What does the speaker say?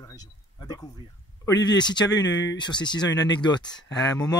La région, à découvrir. Olivier, si tu avais sur ces 6 ans une anecdote, un moment.